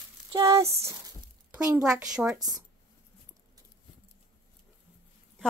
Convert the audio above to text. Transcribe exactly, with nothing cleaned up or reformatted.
Just plain black shorts.